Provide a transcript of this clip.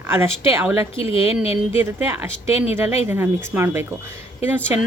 ಅದಷ್ಟೇ ಅವಲಕ್ಕಿಲಿ ಏನು ನೆಂದಿರುತ್ತೆ ಅಷ್ಟೇ ನೀರಲ್ಲೇ ಇದನ್ನು ಮಿಕ್ಸ್ ಮಾಡಬೇಕು. ಇದನ್ನು.